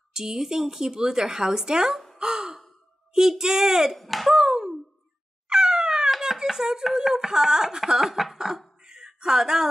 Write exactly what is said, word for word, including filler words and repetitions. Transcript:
Do you think he blew their house down? He did! Boom! 啊，两只小猪又跑啊跑啊跑，跑到。